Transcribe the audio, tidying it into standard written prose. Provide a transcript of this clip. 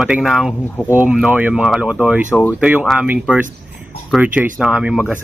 Dumating na ang hukom, no, yung mga kalokotoy. So ito yung aming first purchase ng aming mag-asawa.